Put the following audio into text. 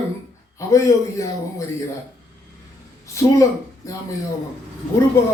அவயோகியாகவும் வருகிறார். சூலம் ஞாம யோகம். குரு.